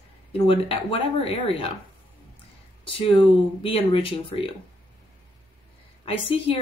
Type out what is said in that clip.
in whatever area to be enriching for you. I see here